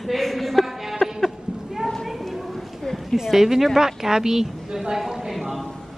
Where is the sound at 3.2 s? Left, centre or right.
Centre.